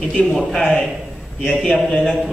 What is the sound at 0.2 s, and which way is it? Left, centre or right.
A man's voice, centre.